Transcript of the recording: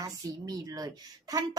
ศีมีนเลย ท่าน